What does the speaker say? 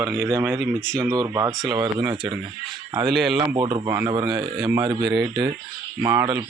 பாருங்கள், இதே மாதிரி மிக்சி வந்து ஒரு பாக்ஸில் வருதுன்னு வச்சுடுங்க. அதிலே எல்லாம் போட்டிருப்போம். என்ன பாருங்கள், MRP rate, model.